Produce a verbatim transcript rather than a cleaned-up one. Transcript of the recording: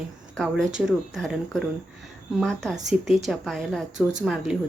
कावळ्याचे रूप धारण करून माता सीतेच्या पायाला चोच मारली होती.